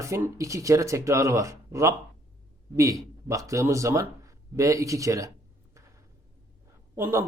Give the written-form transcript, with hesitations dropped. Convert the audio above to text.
Harfin iki kere tekrarı var. Rabbi baktığımız zaman B iki kere. Ondan